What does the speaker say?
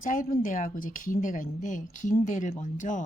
짧은 대하고 이제 긴 대가 있는데 긴 대를 먼저.